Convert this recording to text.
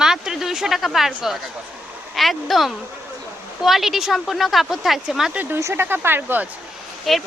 মাত্র 200 টাকা পার গজ, একদম কোয়ালিটি সম্পূর্ণ কাপড় থাকছে, মাত্র 200 টাকা পার গজ। এর।